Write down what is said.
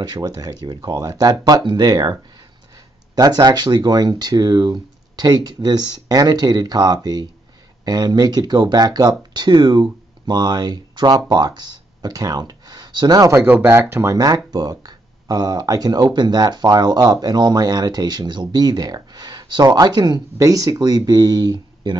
Not sure what the heck you would call that. That button there, that's actually going to take this annotated copy and make it go back up to my Dropbox account. So now if I go back to my MacBook, I can open that file up and all my annotations will be there. So I can basically be,